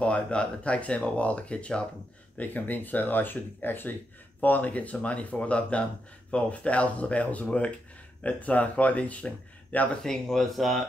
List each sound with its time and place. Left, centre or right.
0.0 s speech: centre
10.0 s speech: centre